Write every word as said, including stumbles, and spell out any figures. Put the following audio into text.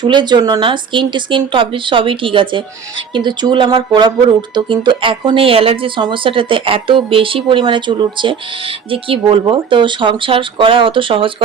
চুলের জন্য না, স্কিন টিস্কিন সবই সবই ঠিক আছে, কিন্তু চুল আমার পোড়াপোড় উঠতো। কিন্তু এখন এই অ্যালার্জির সমস্যাটাতে এত বেশি পরিমাণে চুল উঠছে যে কি বলবো। তো সংসার করা অত সহজ।